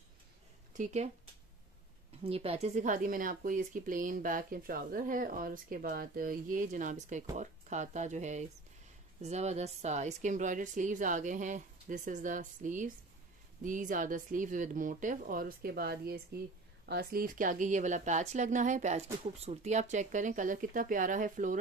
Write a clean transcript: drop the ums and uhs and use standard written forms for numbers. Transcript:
ठीक है। ये पैचेस दिखा दी मैंने आपको। ये इसकी plane back and trouser है। और उसके बाद ये जनाब इसका एक और खाता जो है ज़बरदस्त सा, इसके एम्ब्रॉयडर्ड स्लीव्स आ गए हैं। This is the sleeves, these are the sleeves with motif। और उसके बाद ये इसकी स्लीव्स के आगे ये वाला पैच लगना है। पैच की खूबसूरती आप चेक करें, कलर कितना प्यारा है, फ्लोरल।